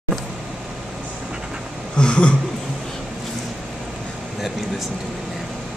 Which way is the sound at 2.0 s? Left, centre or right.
Centre.